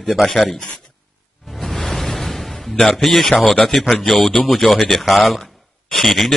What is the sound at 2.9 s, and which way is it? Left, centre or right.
A man's voice, centre.